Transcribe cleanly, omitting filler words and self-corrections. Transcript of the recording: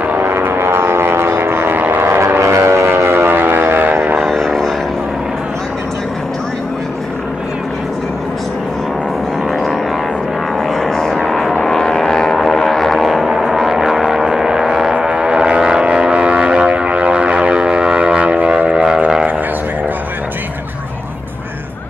I guess we could call that G control, huh?